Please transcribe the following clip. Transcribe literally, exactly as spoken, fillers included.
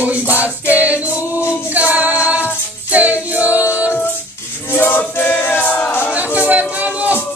Hoy más que nunca, Señor, yo te amo. Hermano.